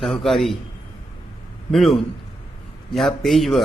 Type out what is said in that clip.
सहकारी मिळून या पेजवर.